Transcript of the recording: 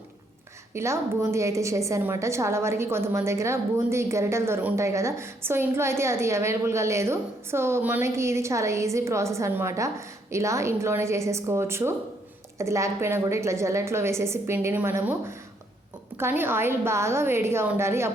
ఇలా బూందీ అయితే చేశాను అనమాట. చాలా వరకు కొంతమంది దగ్గర బూందీ గరిటెలు ఉంటాయి కదా, సో ఇంట్లో అయితే అది అవైలబుల్గా లేదు. సో మనకి ఇది చాలా ఈజీ ప్రాసెస్ అనమాట. ఇలా ఇంట్లోనే చేసేసుకోవచ్చు. అది లేకపోయినా కూడా ఇట్లా జల్లెట్లో వేసేసి పిండిని మనము, కానీ ఆయిల్ బాగా వేడిగా ఉండాలి.